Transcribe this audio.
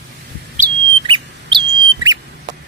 (no speech)